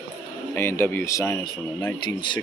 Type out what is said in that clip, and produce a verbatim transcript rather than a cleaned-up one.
A and W sign is from the nineteen sixties.